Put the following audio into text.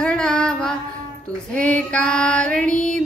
घडावा तुझे कारणी.